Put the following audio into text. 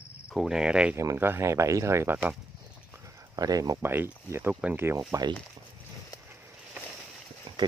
Khu này ở đây thì mình có hai bẫy thôi bà con. Ở đây một bẫy và túc bên kia một bẫy. Cái